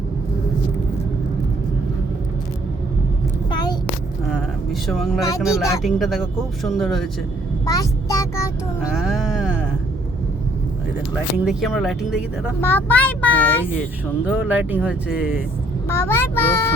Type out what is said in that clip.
হ্যাঁ, বিশ্ব বাংলার এখানে লাইটিংটা দেখো খুব সুন্দর হয়েছে। 5 টাকা তুমি। হ্যাঁ, এই দেখো লাইটিং দেখি, আমরা লাইটিং দেখি দাদা। বাবাই। হ্যাঁ, এই যে সুন্দর লাইটিং হয়েছে। বাবাই। খুব।